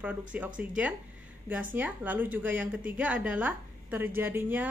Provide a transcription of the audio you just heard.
Produksi oksigen gasnya. Lalu juga yang ketiga adalah terjadinya